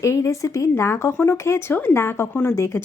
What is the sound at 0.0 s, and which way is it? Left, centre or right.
Speech, left.